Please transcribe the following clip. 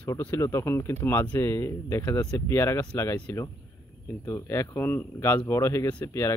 ছোট ছিল তখন কিন্তু মাঝে দেখা যাচ্ছে পেয়ারা গাছ লাগাইছিল, কিন্তু এখন গাছ বড় হয়ে গেছে, পেয়ারা।